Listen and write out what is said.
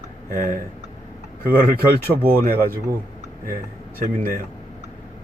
예, 그거를 결초보은해 가지고, 예, 재밌네요.